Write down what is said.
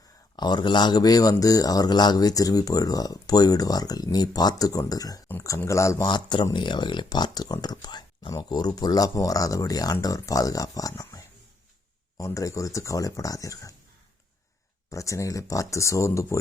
அவர்களாகவே வந்து அவர்களாகவே திரும்பி போய்விடுவார்கள். நீ பார்த்து கொண்டிரு. உன் கண்களால் மாத்திரம் நீ அவைகளை பார்த்து கொண்டிருப்பாய். நமக்கு ஒரு பொல்லாப்பும் வராதபடி ஆண்டவர் பாதுகாப்பார் நம்மை. ஒன்றை குறித்து கவலைப்படாதீர்கள். பிரச்சனைகளை பார்த்து சோர்ந்து போய்.